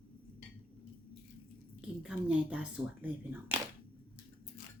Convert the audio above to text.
กินคำใหญ่ตาสวดเลยพี่น้อง